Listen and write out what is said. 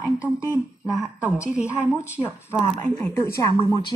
Anh thông tin là tổng chi phí 21 triệu và anh phải tự trả 11 triệu.